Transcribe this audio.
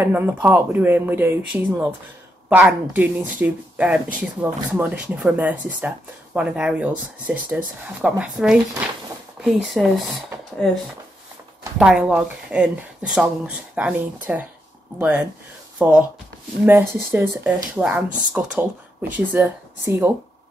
And on the part we're doing, we do She's in Love. But I do need to do She's in Love because I'm auditioning for a Mersister, one of Ariel's sisters. I've got my three pieces of dialogue and the songs that I need to learn for Mersisters, Ursula and Scuttle, which is a seagull.